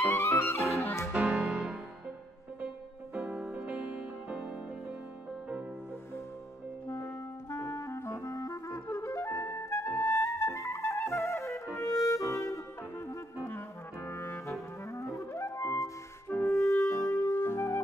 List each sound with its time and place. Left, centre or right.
0.1 s music: left
1.1 s music: centre
1.4 s music: centre
3.2 s music: centre
7.4 s clarinet: left
8.4 s clarinet: left
10.0 s music: left
11.8 s clarinet: left
13.5 s clarinet: left
16.3 s music: left
17.3 s music: left